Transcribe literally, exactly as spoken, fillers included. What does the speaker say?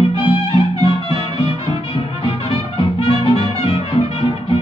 (no speech)